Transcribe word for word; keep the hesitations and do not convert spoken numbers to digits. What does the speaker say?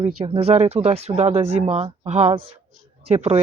Витягне. Зараз туди-сюди, да зима, газ. Ці.